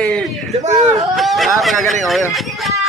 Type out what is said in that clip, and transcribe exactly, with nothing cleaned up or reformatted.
Diba? Ah, pagkagaling. Oh, yun.